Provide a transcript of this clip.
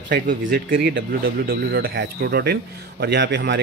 website पर visit करिए www.hatchpro.in और यहाँ पे हमारे